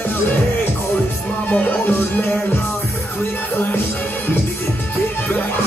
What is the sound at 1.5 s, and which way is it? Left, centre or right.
Music, left.